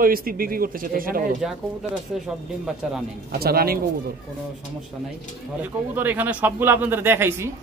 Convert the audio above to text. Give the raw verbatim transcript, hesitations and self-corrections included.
বিক্রি করতেছে তো সেটা বলো। এখানে যা কবুতর আছে সব ডিম বাচ্চা রানিং। আচ্ছা, রানিং কবুতর, কোনো সমস্যা নাই। এই কবুতর এখানে সবগুলো আপনাদের দেখাইছি।